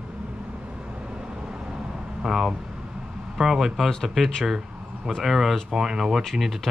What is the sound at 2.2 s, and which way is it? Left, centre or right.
Speech, centre.